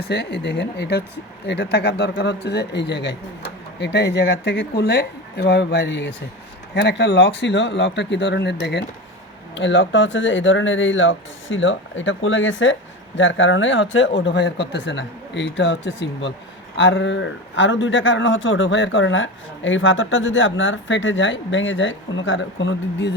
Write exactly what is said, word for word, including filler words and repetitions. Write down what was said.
এই দেখেন, এটা হচ্ছে, এটা থাকার দরকার হচ্ছে যে এই জায়গায়, এটা এই জায়গা থেকে খুলে এভাবে বাইরে গেছে। এখানে একটা লক ছিল, লকটা কী ধরনের দেখেন, এই লকটা হচ্ছে যে এই ধরনের এই লক ছিল, এটা খুলে গেছে, যার কারণে হচ্ছে অটো ফায়ার করতেছে না। এইটা হচ্ছে সিম্বল। আর আরও দুইটা কারণে হচ্ছে অটো ফায়ার করে না। এই পাথরটা যদি আপনার ফেটে যায়, ভেঙে যায়, কোনো কারণ কোনো দিক দিয়ে।